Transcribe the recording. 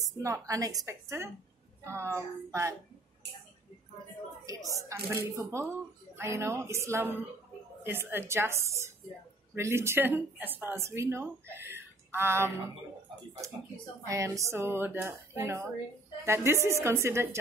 It's not unexpected, but it's unbelievable. Islam is a just religion as far as we know. And so that this is considered.